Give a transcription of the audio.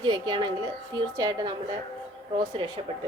വെക്കുകയാണെങ്കിൽ തീർച്ചയായിട്ടും നമ്മുടെ റോസ് രക്ഷപ്പെട്ടു.